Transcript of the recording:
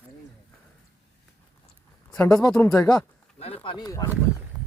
संडास बाथरूमचं आहे का? नाही, पाणी.